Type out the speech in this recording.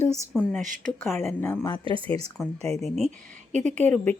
ಸ್ಪೂನ್ನಷ್ಟು ಕಾಳನ್ನು ಮಾತ್ರ ಸೇರಿಸ್ಕೊತಾ ಇದ್ದೀನಿ. ಇದಕ್ಕೆ ರುಬ್ಬಿಟ್ಟು.